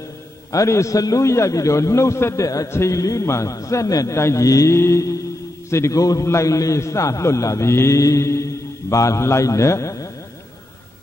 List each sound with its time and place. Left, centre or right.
0.5 s a man's voice: left